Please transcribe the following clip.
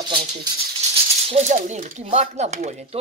Pra vocês. Coisa linda, que máquina boa, gente.